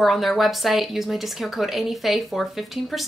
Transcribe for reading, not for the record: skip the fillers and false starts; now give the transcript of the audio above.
Or on their website, use my discount code AnnieFaye for 15%